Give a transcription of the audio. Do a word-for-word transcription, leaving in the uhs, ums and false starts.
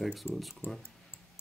X whole square.